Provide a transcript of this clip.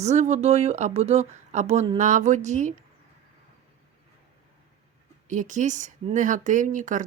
З водою або на воді якісь негативні.